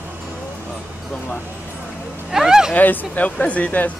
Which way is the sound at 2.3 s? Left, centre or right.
Centre.